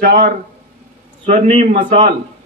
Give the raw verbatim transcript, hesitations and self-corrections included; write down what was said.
चार स्वर्णिम मसाल।